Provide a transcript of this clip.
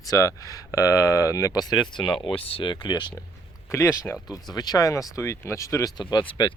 Непосредственно ось клешні. Клешня тут звичайно стоїть на 425.